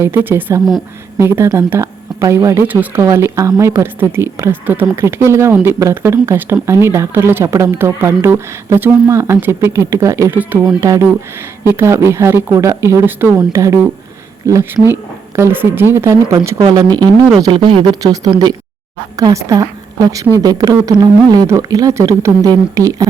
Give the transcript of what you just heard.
అయితే చేశాము. మిగతాదంతా పైవాడే చూసుకోవాలి. ఆ అమ్మాయి పరిస్థితి ప్రస్తుతం క్రిటికల్గా ఉంది, బ్రతకడం కష్టం అని డాక్టర్లు చెప్పడంతో పండు లక్ష్మమ్మ అని చెప్పి గట్టిగా ఏడుస్తూ ఉంటాడు. ఇక విహారి కూడా ఏడుస్తూ ఉంటాడు. లక్ష్మి కలిసి జీవితాన్ని పంచుకోవాలని ఎన్నో రోజులుగా ఎదురు చూస్తుంది. కాస్త లక్ష్మి దగ్గరవుతున్నామో లేదో ఇలా జరుగుతుందేంటి?